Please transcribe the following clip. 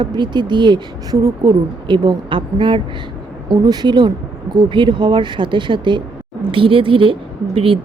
পুনরাবৃত্তি দিয়ে শুরু করুন এবং আপনার অনুশীলন গভীর হওয়ার সাথে সাথে ধীরে ধীরে বৃদ্ধি।